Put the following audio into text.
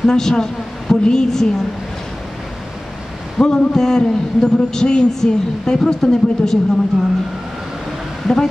Наша поліція, волонтери, доброчинці та й просто небайдужі громадяни. Давайте.